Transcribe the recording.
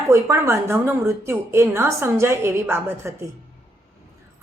કોઈ પણ બાંધવનું મૃત્યુ એ ન સમજાય એવી બાબત હતી.